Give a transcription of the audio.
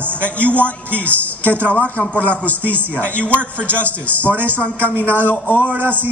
That you want peace. Que trabajan por la justicia. That you work for justice. Por eso han caminado horas y